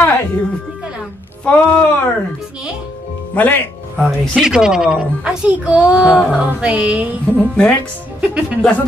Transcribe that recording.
5, Teka lang. 4, Pisngi? Mali. Okay, siko. Ah, siko. Oo. Okay. Next. Last na.